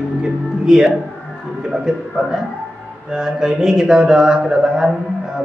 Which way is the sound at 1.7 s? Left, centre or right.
Centre.